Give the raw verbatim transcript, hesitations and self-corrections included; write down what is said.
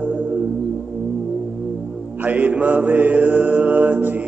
Haid ma.